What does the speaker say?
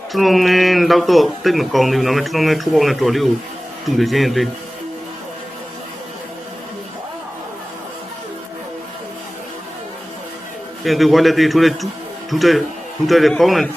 ထွန်းမင်းတော့တော့တိတ်မကောင်းသေးဘူး။ဒါပေမဲ့ထွန်းမင်းထိုးပေါက်နဲ့တော်လေးကိုတူတယ်ချင်းသေး။ကျင်းသေးဝါလက်သေးထိုးတဲ့ဒူတိုက်ဒူတိုက်တဲ့ကောင်းတယ်။